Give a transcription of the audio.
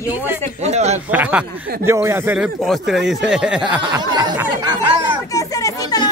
Yo voy a hacer el postre, dice.